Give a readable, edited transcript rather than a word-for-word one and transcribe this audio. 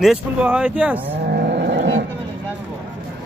Nechi pul baho aytyapsiz?